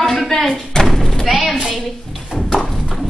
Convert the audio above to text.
The bank. Bam, baby.